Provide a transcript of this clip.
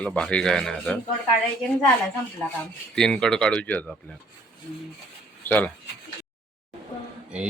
बाकी काय नाही आता. तीन कड काढायचे आणि झाला, संपला काम. तीन कड काढूची आहेत आपल्या. चला.